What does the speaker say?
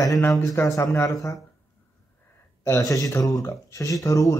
पहले नाम किसका सामने आ रहा था? शशि थरूर का। शशि थरूर।